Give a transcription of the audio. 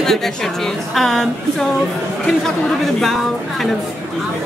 Love that show too. So can you talk a little bit about kind of